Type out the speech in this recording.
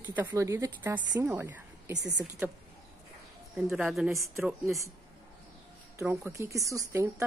Aqui tá florida, aqui tá assim, olha. Esse aqui tá pendurado nesse tronco aqui que sustenta.